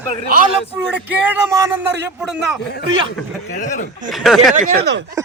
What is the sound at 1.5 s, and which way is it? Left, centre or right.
Speech, centre.